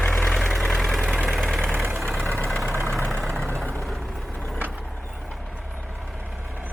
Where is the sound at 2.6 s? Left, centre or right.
Right.